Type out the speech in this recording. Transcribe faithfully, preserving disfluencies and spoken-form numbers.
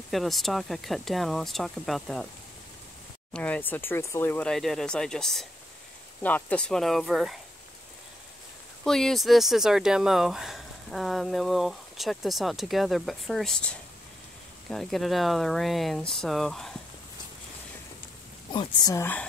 I've got a stalk I cut down, and let's talk about that. Alright, so truthfully what I did is I just knocked this one over. We'll use this as our demo, um, and we'll check this out together, but first, gotta get it out of the rain, so let's uh,